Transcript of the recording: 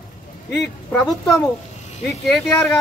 ఈ ప్రభుత్వము, ఈ కేటీఆర్ గారు.